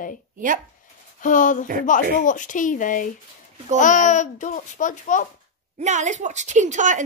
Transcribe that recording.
Yep. Oh, we might as well watch TV. Go on, Do you want to watch SpongeBob? No, let's watch Teen Titans.